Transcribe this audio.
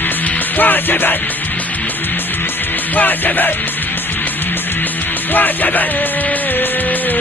Worship it! Worship it! Worship it!